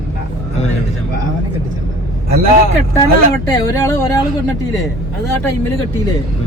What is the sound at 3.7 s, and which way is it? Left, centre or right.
Speech, centre.